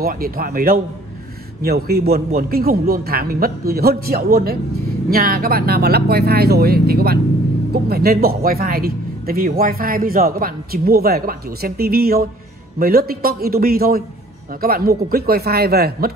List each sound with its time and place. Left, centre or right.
0.0 s speech: right